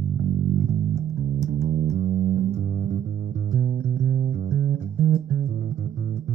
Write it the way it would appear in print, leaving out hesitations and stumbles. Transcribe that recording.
(no speech)